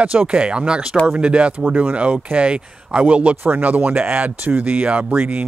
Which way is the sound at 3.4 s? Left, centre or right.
Right.